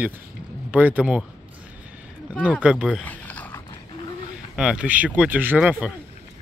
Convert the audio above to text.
Поэтому, ну, как бы... А, ты щекотишь жирафа?